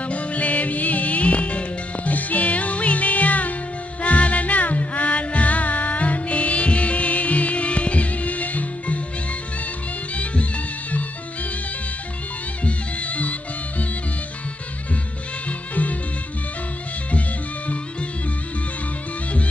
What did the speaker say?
မူလေပြီ အရှင်ဝိနယသာသနာအာသာနီ။